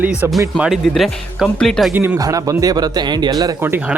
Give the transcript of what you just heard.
Submit ಮಾಡಿದ್ದಿದ್ರೆ complete ಆಗಿ ನಿಮ್ಗೆ ಹಣ ಬಂದೇ ಬರುತ್ತೆ ಆ್ಯಂಡ್ ಎಲ್ಲರ ಅಕೌಂಟಿಗೆ ಹಣ.